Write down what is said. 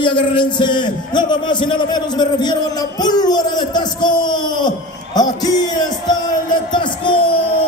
Guerrerense, nada más y nada menos, me refiero a la pólvora de Taxco. Aquí está el de Taxco.